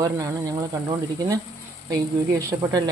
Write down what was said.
തോരനാണ് ഞങ്ങൾ കണ്ടുകൊണ്ടിരിക്കുന്നത്. അപ്പോൾ ഈ വീഡിയോ ഇഷ്ടപ്പെട്ട